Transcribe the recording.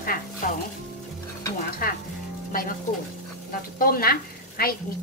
ค่ะ2 หัวค่ะ ใบมะกรูดเราจะต้มนะให้มี